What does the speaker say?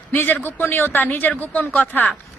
নিজের গোপনীয়তা, নিজের গোপন কথা।